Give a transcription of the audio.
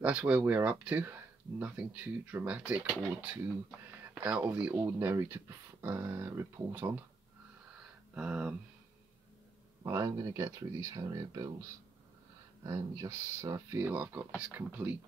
That's where we're up to. Nothing too dramatic or too out of the ordinary to report on. But I'm going to get through these Harrier builds, and just so I feel I've got this complete.